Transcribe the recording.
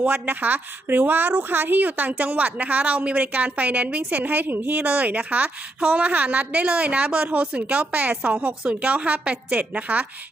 วดนะคะ หรือว่าลูกค้าที่อยู่ต่างจังหวัดนะคะ เรามีบริการไฟแนนซ์วิ่งเซ็นให้ถึงที่เลยนะคะ โทรมาหานัดได้เลยนะ เบอร์โทร 0982609587 นะคะ